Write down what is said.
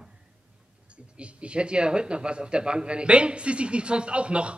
Ich hätte ja heute noch was auf der Bank, wenn ich... Wenn Sie sich nicht sonst auch noch